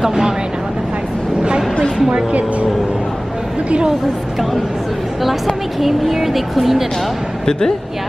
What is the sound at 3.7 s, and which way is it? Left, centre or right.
Speech, right.